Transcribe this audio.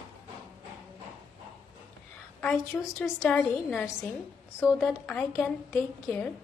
I choose to study nursing so that I can take care.